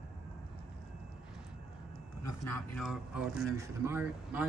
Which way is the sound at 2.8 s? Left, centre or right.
Centre.